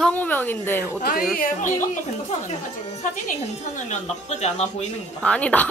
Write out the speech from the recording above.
상호명인데 어떻게 이럴 수. 이것도 괜찮은데? 사진이 괜찮으면 나쁘지 않아 보이는 것 같아. 아니, 나.